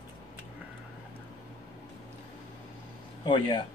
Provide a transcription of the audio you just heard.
Oh yeah.